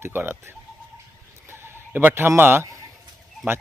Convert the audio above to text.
করাতে। এবার ঠাম্মা।